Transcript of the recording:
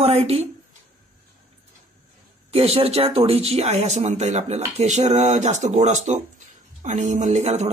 Variety केशरच्या तोडीची आहे असं म्हणता येईल आपल्याला. केशर जास्त गोड असतो आणि मल्लिकाला थोडा.